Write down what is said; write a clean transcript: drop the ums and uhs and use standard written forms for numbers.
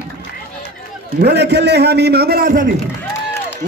Ngole kelle hami ma ngola tani.